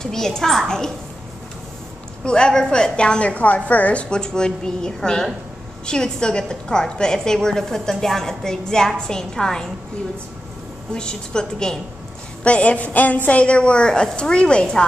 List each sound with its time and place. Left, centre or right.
0.0 s a woman's voice: centre
2.2 s a woman's voice: centre
10.9 s a woman's voice: centre
12.4 s a woman's voice: left